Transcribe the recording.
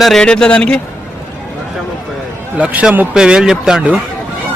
Rate ఎట్లా దానికి? 1,30,000 చెప్తాండు.